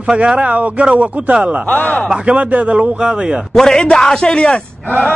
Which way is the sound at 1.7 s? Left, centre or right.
Left.